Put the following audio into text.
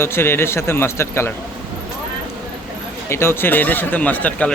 হচ্ছে রেডের সাথে মাস্টার্ড কালার। এটা হচ্ছে রেডের সাথে মাস্টার্ড কালার।